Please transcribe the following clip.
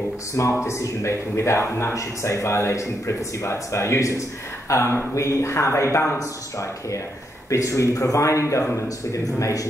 Smart decision-making without, and that should say, violating the privacy rights of our users. We have a balance to strike here between providing governments with information.